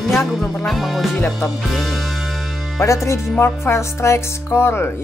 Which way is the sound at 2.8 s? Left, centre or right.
Left.